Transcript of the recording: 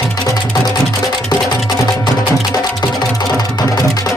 (no speech)